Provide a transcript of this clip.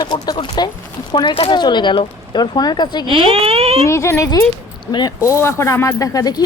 করতে করতে ফোনের কাছে চলে গেল। এবার ফোনের কাছে গিয়ে নিজে নিজেই মানে ও এখন আমার দেখা দেখি।